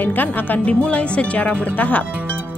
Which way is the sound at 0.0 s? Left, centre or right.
Left.